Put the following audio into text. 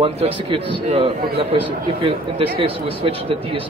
Want to execute, for example, if in this case we switch the DSP.